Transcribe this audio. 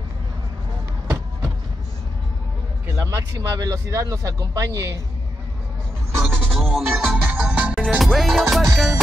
Que la máxima velocidad nos acompañe. En el cuello.